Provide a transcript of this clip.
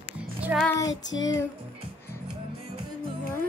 Try to.